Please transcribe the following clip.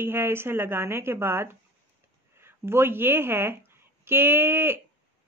है इसे लगाने के बाद, वो ये है कि।